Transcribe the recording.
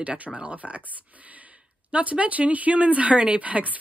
Detrimental effects. Not to mention, humans are an apex